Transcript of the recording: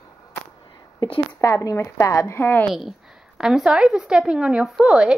Which is Fabbity McFab. Hey, I'm sorry for stepping on your foot.